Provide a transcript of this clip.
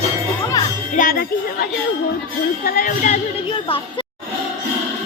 রাধা কৃষ্ণের পাশে হলুদ কালারের ওটা আছে, ওটা কি ওর বাচ্চা?